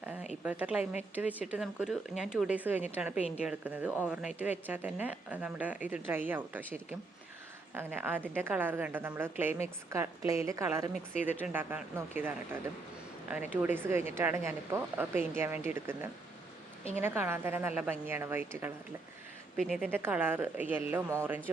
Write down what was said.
ഇപ്പോഴത്തെ ക്ലൈമറ്റ് വെച്ചിട്ട് ഞാൻ 2 ഡേയ്സ് കഴിഞ്ഞിട്ടാണ് പെയിൻറ്റ് എടുക്കുന്നത്. ഓവർനൈറ്റ് വെച്ചാൽ തന്നെ നമ്മുടെ ഇത് ഡ്രൈ ആവും കേട്ടോ ശരിക്കും. അങ്ങനെ അതിന്റെ കളർ കണ്ടോ, നമ്മൾ ക്ലേയിൽ കളർ മിക്സ് ചെയ്തിട്ട് ഉണ്ടാക്കാൻ നോക്കിയതാണ് കേട്ടോ അത്. അങ്ങനെ 2 ഡേയ്സ് കഴിഞ്ഞിട്ടാണ് ഞാനിപ്പോൾ പെയിൻറ്റ് ചെയ്യാൻ വേണ്ടി എടുക്കുന്നത്. ഇങ്ങനെ കാണാൻ തന്നെ നല്ല ഭംഗിയാണ് വൈറ്റ് കളറിൽ. പിന്നെ ഇതിന്റെ കളർ യെല്ലോ ഓറഞ്ചും.